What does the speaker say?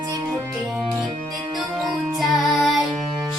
যে মোটেই দেখতে তবু চাই।